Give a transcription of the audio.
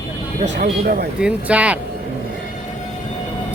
এটা শালকুটা ভাই। 3 4।